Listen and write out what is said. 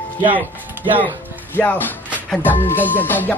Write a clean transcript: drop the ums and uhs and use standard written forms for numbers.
Yo, yo, yo. Handang gaya-gaya.